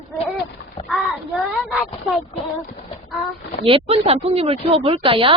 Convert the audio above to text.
여러 가지 할게요. 예쁜 단풍잎을 주워볼까요?